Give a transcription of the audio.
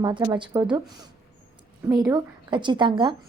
మాత్రం మర్చిపోవద్దు. మీరు ఖచ్చితంగా.